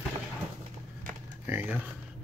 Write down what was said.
There you go.